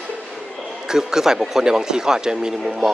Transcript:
คือฝ่ายบุคคลเนี่ยบางทีเขาอาจจะมีในมุมมอง